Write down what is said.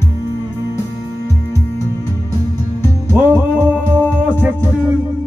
오 새끼들.